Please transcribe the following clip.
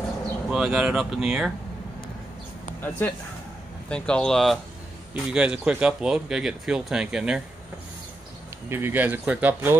Well, I got it up in the air. That's it. I think I'll give you guys a quick upload. Gotta get the fuel tank in there. Give you guys a quick upload.